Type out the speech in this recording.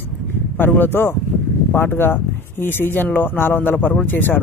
పరుగులతో పాటుగా ఈ సీజన్లో 400 పరుగులు చేశాడు.